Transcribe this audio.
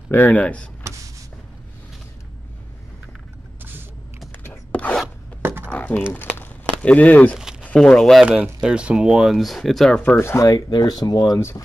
Very nice. Clean. It is 4:11. There's some ones. It's our first night. There's some ones.